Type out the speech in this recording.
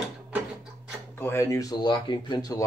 Go ahead and use the locking pin to